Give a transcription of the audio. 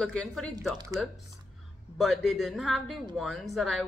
Looking for the duck lips, but they didn't have the ones that I